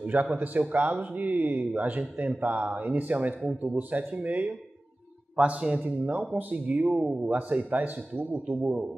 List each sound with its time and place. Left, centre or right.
0.0 s speech: right
5.3 s a man's voice: right